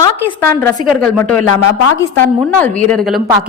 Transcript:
பாகிஸ்தான் ரசிகர்கள் மட்டும் இல்லாம பாகிஸ்தான் முன்னாள் வீரர்களும்.